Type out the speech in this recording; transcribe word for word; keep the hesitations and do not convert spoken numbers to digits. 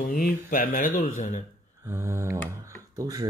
东西摆卖的都是真的。哦，都是。